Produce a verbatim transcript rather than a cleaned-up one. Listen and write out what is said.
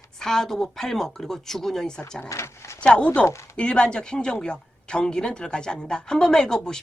사도부 팔목 그리고 주군현 있었잖아요. 자, 오도 일반적 행정구역 경기는 들어가지 않는다. 한 번만 읽어보십시오.